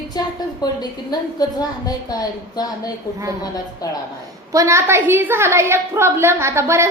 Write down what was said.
चाटच पडली की नेमकं झालंय काय, झालंय कुठलं, मलाच कळा नाही. पण आता ही झाला एक प्रॉब्लेम. आता बऱ्याच.